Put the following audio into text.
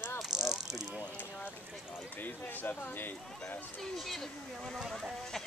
That's pretty warm. The bays are 78, the bass. Reeling a little bit.